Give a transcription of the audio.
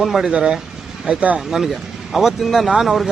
ಮಾಡಿದ್ದಾರೆ, ಆಯಿತಾ? ನನಗೆ ಅವತ್ತಿಂದ ನಾನು ಅವ್ರಿಗೆ.